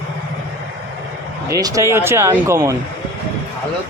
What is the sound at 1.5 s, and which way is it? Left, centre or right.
Speech, centre.